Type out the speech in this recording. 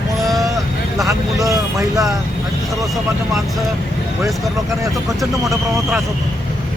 त्यामुळं लहान मुलं, महिला, अगदी सर्वसामान्य माणसं, वयस्कर लोकांना याचा प्रचंड मोठ्या प्रमाणात त्रास होतो.